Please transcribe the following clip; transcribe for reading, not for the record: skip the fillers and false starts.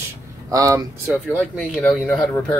So if you're like me, you know how to repair.